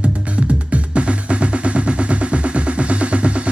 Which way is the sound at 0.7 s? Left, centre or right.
Right.